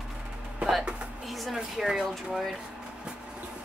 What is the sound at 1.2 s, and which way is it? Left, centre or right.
Speech, centre.